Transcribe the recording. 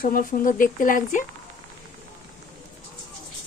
সম্ভব সুন্দর দেখতে লাগছে।